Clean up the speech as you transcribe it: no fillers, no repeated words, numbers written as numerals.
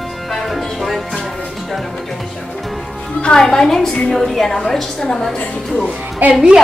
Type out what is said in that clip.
Hi, my name is Ryan Tan. I'm register number 27. Hi, my name is Linodi and I'm register number 22. And we